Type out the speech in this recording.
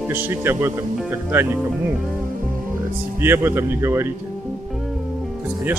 Пишите об этом никогда никому, себе об этом не говорите. То есть, конечно,